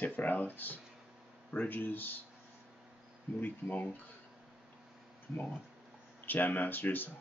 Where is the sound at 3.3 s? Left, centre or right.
Left.